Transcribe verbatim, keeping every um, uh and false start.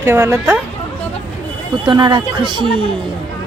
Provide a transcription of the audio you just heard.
কে বলো তো? পুতনা রাক্ষসী।